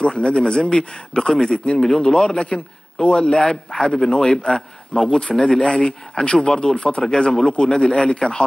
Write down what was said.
يروح لنادي مازيمبي بقيمة 2 مليون دولار، لكن هو اللاعب حابب ان هو يبقى موجود في النادي الأهلي. هنشوف برضو الفترة الجاية زي ما بقول لكم النادي الأهلي كان حاطط.